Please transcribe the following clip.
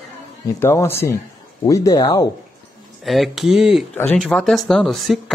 Então, assim, o ideal é que a gente vá testando. Se